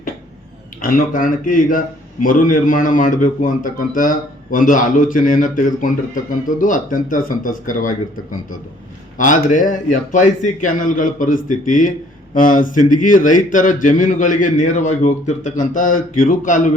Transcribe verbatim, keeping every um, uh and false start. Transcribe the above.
ಅನ್ನೋ ಕಾರಣಕ್ಕೆ ಈಗ ಮರು ನಿರ್ಮಾಣ ಮಾಡಬೇಕು ಅಂತಕ್ಕಂಥ ಒಂದು ಆಲೋಚನೆಯನ್ನು ತೆಗೆದುಕೊಂಡಿರ್ತಕ್ಕಂಥದ್ದು ಅತ್ಯಂತ ಸಂತಸಕರವಾಗಿರ್ತಕ್ಕಂಥದ್ದು. ಆದರೆ F I C ಕ್ಯಾನಲ್ಗಳ ಪರಿಸ್ಥಿತಿ, ಆ, ಸಿಂದಗಿ ರೈತರ ಜಮೀನುಗಳಿಗೆ ನೇರವಾಗಿ ಹೋಗ್ತಿರ್ತಕ್ಕಂಥ ಕಿರುಕಾಲುವೆ.